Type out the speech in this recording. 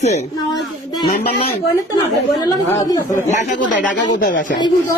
Number নাই? বাসা কোথায়? ঢাকা কোথায় বাসা?